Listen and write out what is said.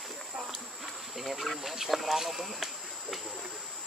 តែហេតុលឺមើលកាមេរ៉ានោះវិញ។